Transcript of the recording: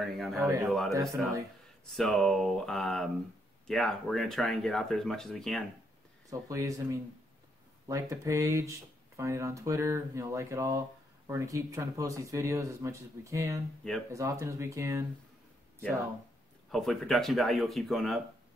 On how to do a lot of this stuff. So, yeah, we're going to try and get out there as much as we can. So please, I mean, like the page, find it on Twitter, you know, like it all. We're going to keep trying to post these videos as much as we can. Yep. As often as we can. Yeah. So hopefully production value will keep going up.